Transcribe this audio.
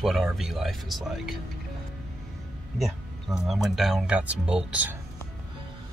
What RV life is like. Yeah, I went down, got some bolts.